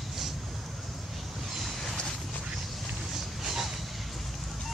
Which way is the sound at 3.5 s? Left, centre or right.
Centre.